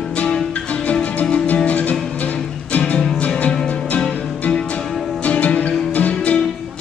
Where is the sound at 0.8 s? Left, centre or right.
Left.